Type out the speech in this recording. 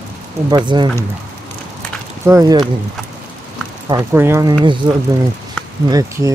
U bazenima. To je jedino. Ako i oni nisu dobili neki.